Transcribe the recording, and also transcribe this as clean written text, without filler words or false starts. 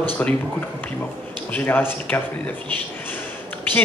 Parce qu'on a eu beaucoup de compliments. En général, c'est le cas pour les affiches. Pied.